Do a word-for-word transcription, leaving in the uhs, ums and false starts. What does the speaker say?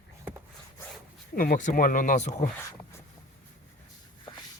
Ну, максимально насухо.